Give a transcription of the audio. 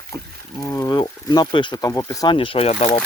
Напишу там в описанні, що я давав.